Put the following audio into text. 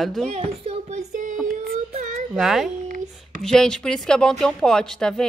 Eu sou passarinho. Vai. Gente, por isso que é bom ter um pote, tá vendo?